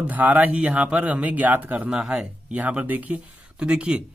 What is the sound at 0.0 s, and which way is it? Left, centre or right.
Speech, centre.